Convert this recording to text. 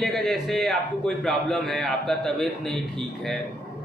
जैसे आपको कोई प्रॉब्लम है, आपका तबीयत नहीं ठीक है।